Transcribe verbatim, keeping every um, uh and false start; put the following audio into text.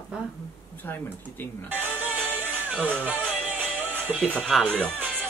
ปะ ใช่เหมือนที่จริงนะ เออ ก็ปิดสะพานเลยเหรอ